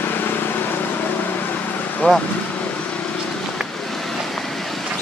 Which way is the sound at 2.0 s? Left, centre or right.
Left.